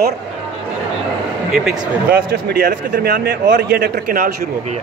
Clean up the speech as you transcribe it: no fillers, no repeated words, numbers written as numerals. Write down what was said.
और एपेक्स में vastus medialis के दरमियान में, और ये एडक्टर केनाल शुरू हो गई है।